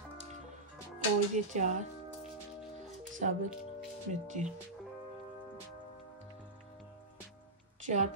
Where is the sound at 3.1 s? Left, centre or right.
Right.